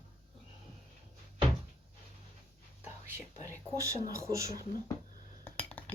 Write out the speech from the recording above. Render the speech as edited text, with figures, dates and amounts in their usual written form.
Так, ще перекошена хожу. Ну.